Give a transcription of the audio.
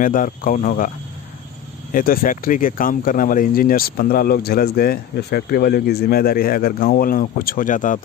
जिम्मेदार कौन होगा? ये तो फैक्ट्री के काम करने वाले इंजीनियर्स 15 लोग झुलस गए, ये फैक्ट्री वालों की जिम्मेदारी है। अगर गांव वालों को कुछ हो जाता।